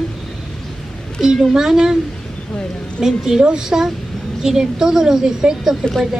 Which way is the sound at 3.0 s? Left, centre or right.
Centre.